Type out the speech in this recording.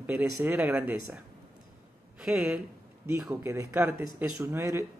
Imperecedera grandeza. Hegel dijo que Descartes es un héroe.